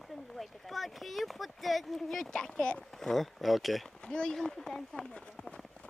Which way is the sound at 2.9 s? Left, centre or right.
Centre.